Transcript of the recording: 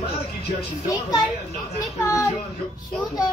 Ejection. Click on shooter.